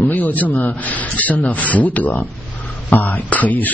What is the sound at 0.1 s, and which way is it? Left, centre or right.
Speech, left.